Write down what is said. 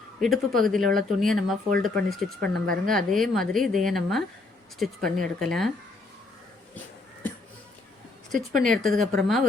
இடுப்பு பகுதியில் உள்ள துணியை நம்ம ஃபோல்டு பண்ணி ஸ்டிச் பண்ண பாருங்கள், அதே மாதிரி இதையே நம்ம ஸ்டிச் பண்ணி எடுக்கலாம். ஸ்டிச் பண்ணி எடுத்ததுக்கப்புறமா.